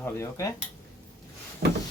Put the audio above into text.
হবে। ওকে।